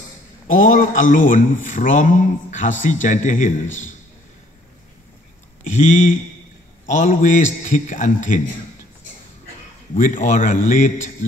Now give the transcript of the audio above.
All alone from Khasi Jaintia Hills, he always thick and thin with our late